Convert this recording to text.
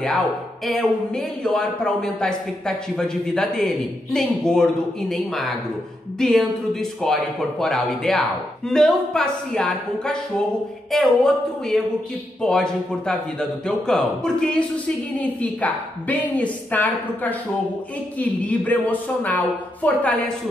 Ideal é o melhor para aumentar a expectativa de vida dele, nem gordo e nem magro, dentro do score corporal ideal. Não passear com o cachorro é outro erro que pode encurtar a vida do teu cão, porque isso significa bem-estar para o cachorro, equilíbrio emocional, fortalece.